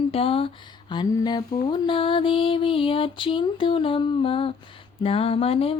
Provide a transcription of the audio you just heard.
అన్నపూర్ణాదేవి అర్చింతునమ్మ నా మనవి.